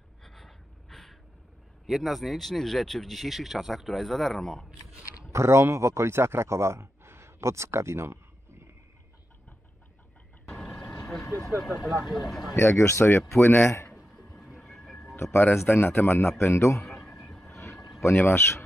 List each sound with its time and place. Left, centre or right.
0.2 s gasp: centre
1.9 s speech: centre
5.3 s speech: right
10.4 s vehicle: centre
10.7 s vehicle: centre
11.6 s speech: centre
12.5 s a man's voice: left
14.0 s vehicle: centre
15.3 s a man's voice: left
16.8 s a sound: centre
18.0 s a man's voice: left